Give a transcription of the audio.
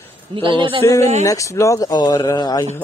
तो सी you in next blog. और आई।